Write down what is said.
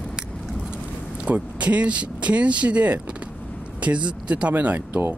これ、剣歯で削って食べないと。